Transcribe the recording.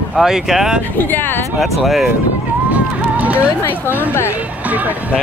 Oh, you can? Yeah. That's lame. I do it with my phone, but record it.